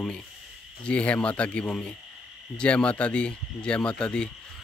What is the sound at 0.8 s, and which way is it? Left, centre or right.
Speech, left.